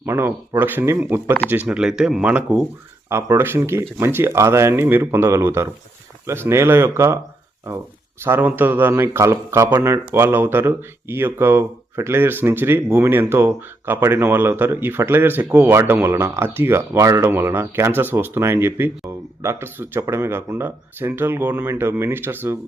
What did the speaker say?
మన ప్రొడక్షన్ని ఉత్పత్తి చేసినట్లయితే మనకు ఆ ప్రొడక్షన్కి మంచి ఆదాయాన్ని మీరు పొందగలుగుతారు. ప్లస్ నేల యొక్క సారవంతతాన్ని కాపాడిన వాళ్ళు అవుతారు. ఈ యొక్క ఫెర్టిలైజర్స్ నుంచి భూమిని ఎంతో కాపాడిన వాళ్ళు అవుతారు. ఈ ఫెర్టిలైజర్స్ ఎక్కువ వాడడం వలన, అతిగా వాడడం వలన క్యాన్సర్స్ వస్తున్నాయని చెప్పి డాక్టర్స్ చెప్పడమే కాకుండా central government ministers.